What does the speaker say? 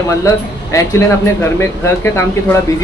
मतलब एक्चुअली ना अपने घर में घर के काम की थोड़ा बिजी।